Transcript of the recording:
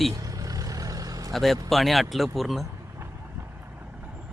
आता यात पाणी आटलं पूर्ण.